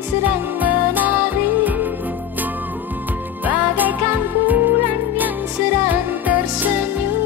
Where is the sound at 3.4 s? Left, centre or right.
Right.